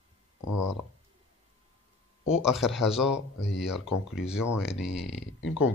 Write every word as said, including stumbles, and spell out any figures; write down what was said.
Voilà. واخر حاجة هي ال conclusion، يعني une.